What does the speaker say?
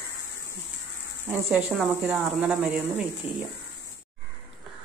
അതിന് ശേഷം നമുക്കിത് ആറുന്നിടം വരെ ഒന്ന് വെയിറ്റ് ചെയ്യാം.